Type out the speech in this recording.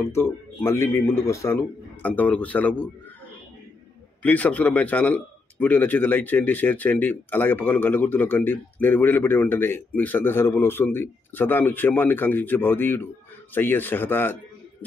మళ్ళీ మీ ముందుకు వస్తాను. అంతవరకు సెలవు. Please subscribe my channel. Video నచ్చితే లైక్ చేయండి, షేర్ చేయండి, అలాగే పక్కన గంట గుర్తు నొక్కండి. నేను వీడియోలు పెట్టిన వెంటనే మీకు సందేశ రూపంలో వస్తుంది. సదా మీ క్షేమాన్ని కాంక్షించే భవదీయుడు సయ్యద్ షహతాజ్.